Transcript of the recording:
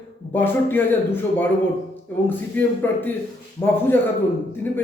62,212 vote এবং CPM প্রার্থী মাহফুজা খাতুন তিনি।